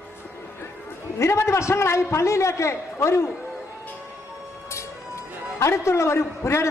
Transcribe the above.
നിരവധി വർഷങ്ങളായി പള്ളിയിലേക്ക് ഒരു അടുത്തുള്ള ഒരു പുരയുടെ.